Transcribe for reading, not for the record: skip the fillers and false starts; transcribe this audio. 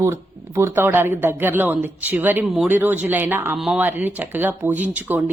పూర్తవడానికి దగ్గరలో ఉంది. చివరి 3 రోజులైనా అమ్మవారిని చక్కగా పూజించుకోండి.